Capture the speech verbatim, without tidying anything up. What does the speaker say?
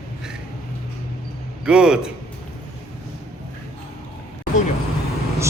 Good.